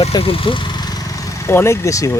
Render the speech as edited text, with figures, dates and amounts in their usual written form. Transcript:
কিন্তু অনেক বেশি হয়ে।